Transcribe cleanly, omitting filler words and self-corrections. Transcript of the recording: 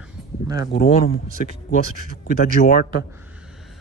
Né, agrônomo, você que gosta de cuidar de horta.